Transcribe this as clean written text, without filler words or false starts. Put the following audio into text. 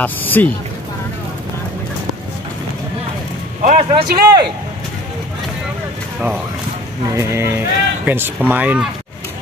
Asi. Oh, sini. Oh, ini bench pemain.